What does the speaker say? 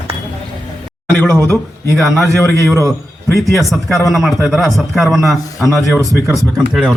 ಹೌದು. ಈಗ ಅಣ್ಣಾಜಿ ಅವರಿಗೆ ಇವರು ಪ್ರೀತಿಯ ಸತ್ಕಾರವನ್ನ ಮಾಡ್ತಾ ಇದ್ದಾರೆ. ಆ ಸತ್ಕಾರವನ್ನ ಅಣ್ಣಾಜಿ ಅವರು ಸ್ವೀಕರಿಸಬೇಕಂತ ಹೇಳಿ ಅವರು.